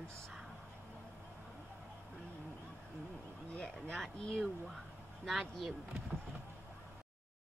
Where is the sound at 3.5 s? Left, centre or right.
Centre.